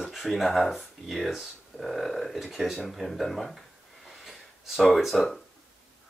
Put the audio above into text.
3.5 years education here in Denmark. So it's a